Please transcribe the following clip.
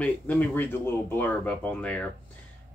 Let me read the little blurb up on there.